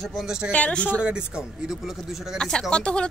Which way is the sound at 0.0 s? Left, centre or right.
Centre.